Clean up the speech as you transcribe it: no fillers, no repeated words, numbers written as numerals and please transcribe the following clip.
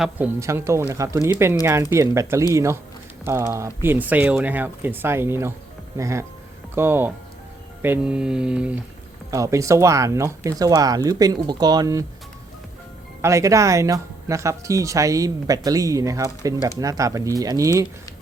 ครับผมช่างโต้งนะครับ ตัวนี้เป็นงานเปลี่ยนแบตเตอรี่เนาะ เปลี่ยนเซลล์นะครับ เปลี่ยนไส้นี่เนาะนะฮะก็ เป็นสว่านเนาะเป็นสว่านหรือเป็นอุปกรณ์ อะไรก็ได้เนาะนะครับที่ใช้แบตเตอรี่นะครับ เป็นแบบหน้าตาแบบนี้อันนี้